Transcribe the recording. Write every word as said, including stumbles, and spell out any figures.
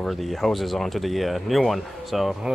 Over the hoses onto the uh, new one. So.